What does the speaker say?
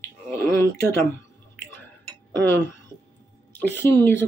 Что там? Химия.